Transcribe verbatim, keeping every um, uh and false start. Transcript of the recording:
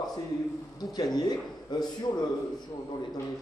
Ces boucaniers euh, sur le, sur, dans les, dans les